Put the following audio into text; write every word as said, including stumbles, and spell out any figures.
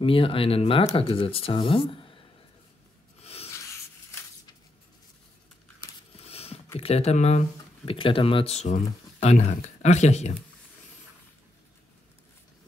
Mir einen Marker gesetzt habe. Wir klettern mal, wir klettern mal zum Anhang. Ach ja, hier.